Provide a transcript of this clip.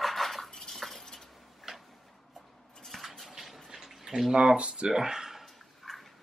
He loves to.